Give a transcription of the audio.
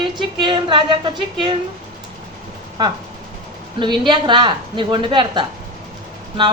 Chicken రాజక్క chicken. నువ్వు ఇండియాకి రా, నీకు వండి పెడతా. నా.